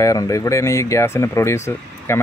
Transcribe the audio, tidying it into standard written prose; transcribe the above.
വയറുണ്ട്. ഇവിടെയാണ് ഈ ഗ്യാസിന് പ്രൊഡ്യൂസ്.